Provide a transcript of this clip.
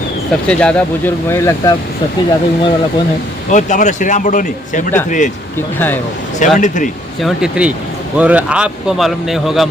सबसे ज़्यादा बुजुर्ग मुझे लगता है, सबसे ज़्यादा उम्र वाला कौन है? वो हमारा श्रीराम बडोनी, 73 एज। कितना है वो? 73। 73। और आपको मालूम नहीं होगा।